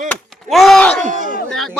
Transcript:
โอ้ยแตก